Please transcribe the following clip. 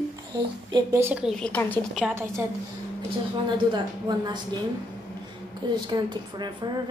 Basically, if you can't see the chat, I said I just want to do that one last game because it's gonna take forever.